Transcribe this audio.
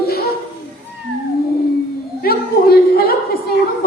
या कोल्ह्याला फसवणं.